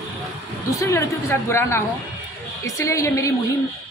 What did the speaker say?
दूसरी लड़कियों के साथ बुरा ना हो, इसलिए ये मेरी मुहिम।